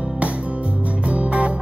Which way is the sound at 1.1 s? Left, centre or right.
Right.